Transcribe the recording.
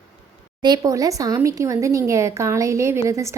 அதே போல் சாமிக்கு வந்து நீங்கள் காலையிலே விரதம்.